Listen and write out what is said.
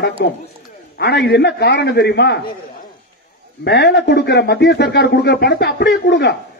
நடக்கும். ஆனா இது என்ன காரணம் தெரியுமா? மேல கொடுக்கிற மத்திய சர்க்கார் கொடுக்கிற பணத்தை அப்படியே கொடுங்க.